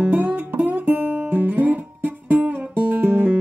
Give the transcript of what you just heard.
(no speech)